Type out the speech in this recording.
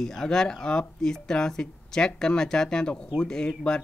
अगर आप इस तरह से चेक करना चाहते हैं तो ख़ुद एक बार।